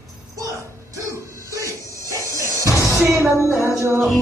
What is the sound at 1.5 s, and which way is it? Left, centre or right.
Music, right.